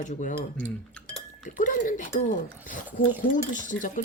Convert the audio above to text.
가지고요. 끓였는데도 고우듯이 진짜.